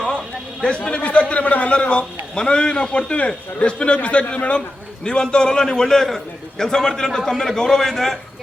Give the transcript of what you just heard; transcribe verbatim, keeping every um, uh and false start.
Dustbin ಬಿಸಾಕ್ತೀರಿ madam. ಎಲ್ಲರಿಗೂ ಮನವಿ ನಾವು ಕೊಡ್ತೀವಿ, ಡಸ್ಟ್ಬಿನ್ ಬಿಸಾಕ್ತೀವಿ ಮೇಡಮ್. ನೀವಂತವರೆಲ್ಲ, ನೀವು ಒಳ್ಳೆ ಕೆಲಸ ಮಾಡ್ತೀರಿ ಅಂತ ತಮ್ಮ ಮೇಲೆ ಗೌರವ ಇದೆ.